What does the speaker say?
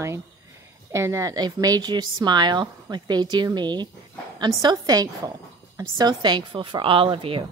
And that they've made you smile like they do me. I'm so thankful. I'm so thankful for all of you.